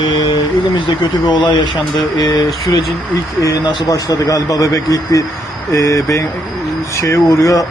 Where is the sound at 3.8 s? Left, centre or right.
Left.